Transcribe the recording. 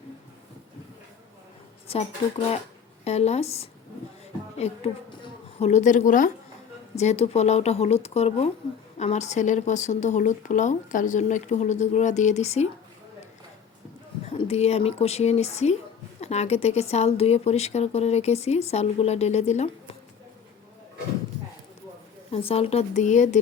4 টুকরা এলাচ, একটু হলুদের গুঁড়া। যেহেতু পোলাওটা হলুদ করব, আমার ছেলের পছন্দ হলুদ পোলাও, তার জন্য একটু হলুদের গুঁড়া দিয়ে দিছি। দিয়ে আমি কষিয়ে নিচ্ছি। আগে থেকে চাল ধুয়ে পরিষ্কার করে রেখেছি, চালগুলা ঢেলে দিলাম। চালটা দিয়ে।